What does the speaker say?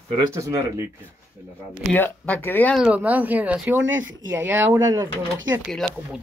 Pero esta es una reliquia de la radio. Y para que vean las nuevas generaciones y allá ahora la tecnología que es la computadora.